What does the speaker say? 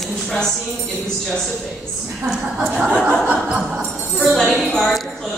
And trusting it was just a phase. For letting me borrow your clothes.